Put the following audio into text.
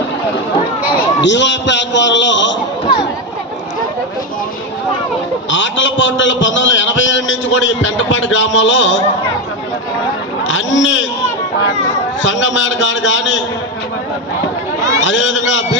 DYFI ఆధ్వర్యంలో ఆటల పోటీలు 1987 నుంచి కూడా ఈ పెంటపాడు గ్రామంలో అన్ని సంఘమేడకాడు కానీ, అదేవిధంగా.